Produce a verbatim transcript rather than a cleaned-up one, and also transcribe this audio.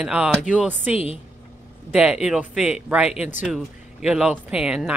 And uh, you'll see that it'll fit right into your loaf pan.